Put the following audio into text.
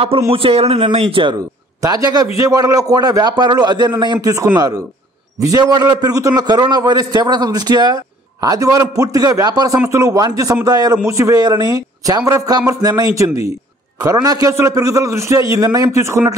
షాపులు మూసేయాలని నిర్ణయించారు. తాజాగా విజయవాడలో కూడా వ్యాపారులు అదే నిర్ణయం తీసుకున్నారు. విజయవాడలో పెరుగుతున్న కరోనా వైరస్ తీవ్రత దృష్ట్యా ఆదివారం పూర్తిగా వ్యాపార సంస్థలు, వాణిజ్య సముదాయాలు మూసివేయాలని chamber of commerce నిర్ణయించింది. కరోనా కేసుల పెరుగుదల దృష్ట్యా ఈ నిర్ణయం తీసుకున్నట్లు.